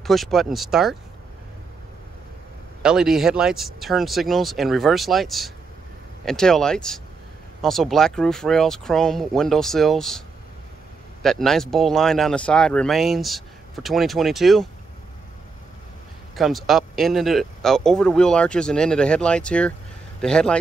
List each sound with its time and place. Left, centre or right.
0.0 s speech: centre
2.8 s speech: centre
11.2 s speech: centre
16.3 s a man's voice: centre